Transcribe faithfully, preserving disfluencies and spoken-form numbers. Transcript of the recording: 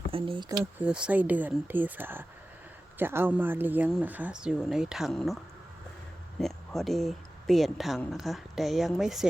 อันนี้ก็คือไส้เดือนที่สา จะเอามาเลี้ยงนะคะ อยู่ในถังเนาะ เนี่ยพอดีเปลี่ยนถังนะคะ แต่ยังไม่เสร็จ